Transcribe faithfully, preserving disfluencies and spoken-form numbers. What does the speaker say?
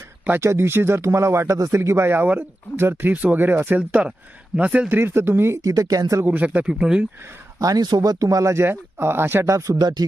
पाचव्या दिवशी जर तुम्हाला वाटत असेल की बा यावर जर थ्रिप्स वगैरे असेल तर, नसेल थ्रिप्स तर तुम्ही तिथं कॅन्सल करू शकता फिप्रोनिल. आणि सोबत तुम्हाला जे आहे आशाटापसुद्धा ठीक.